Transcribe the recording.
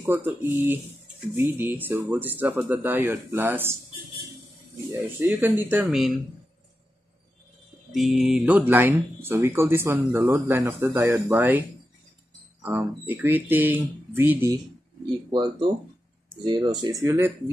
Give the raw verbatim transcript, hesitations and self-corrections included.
Equal to E V D, so voltage drop of the diode plus V I. So you can determine the load line. So we call this one the load line of the diode by um, equating V D equal to zero. So if you let